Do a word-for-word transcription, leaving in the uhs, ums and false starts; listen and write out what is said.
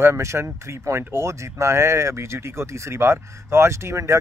है mission three point ओ, जीतना है B G T को तीसरी बार। तो आज टीम इंडिया।